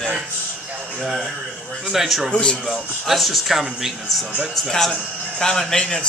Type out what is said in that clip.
Yeah. The nitro blue belt. That's just common maintenance, though. That's not common maintenance.